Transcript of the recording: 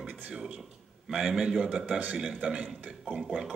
Ambizioso, ma è meglio adattarsi lentamente, con qualcosa.